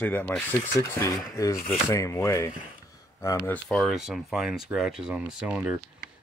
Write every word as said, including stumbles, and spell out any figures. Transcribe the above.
That my six sixty is the same way, um, as far as some fine scratches on the cylinder.